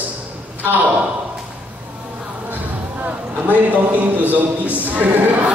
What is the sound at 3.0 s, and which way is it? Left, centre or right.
A man's voice, right.